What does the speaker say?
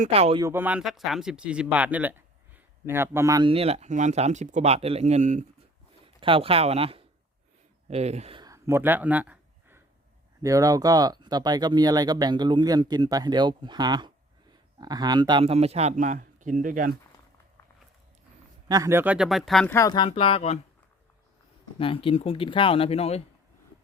เก่าอยู่ประมาณสัก30-40 บาทนี่แหละ นะครับ ประมาณนี้แหละประมาณ30กว่าบาทนี่แหละเงิน ข้าวอะนะ เออหมดแล้วนะ เดี๋ยวเราก็ต่อไปก็มีอะไรก็แบ่งกันลุงเลี่ยนกินไป เดี๋ยวผมหา อาหารตามธรรมชาติมากินด้วยกัน นะเดี๋ยวก็จะไปทานข้าวทานปลาก่อน นะกินคงกินข้าวนะพี่น้องเอ้ย